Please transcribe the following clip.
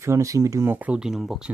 If you want to see me do more clothing unboxing.